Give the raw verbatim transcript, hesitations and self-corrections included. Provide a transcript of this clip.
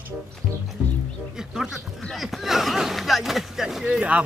ए, धर, धर। जाइए, जाइए।